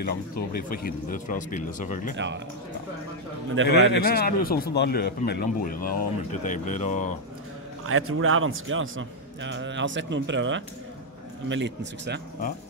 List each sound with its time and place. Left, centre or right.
0.0 s speech: left
2.1 s a man's voice: right
3.6 s a man's voice: right
3.9 s a man's voice: left
7.8 s a man's voice: right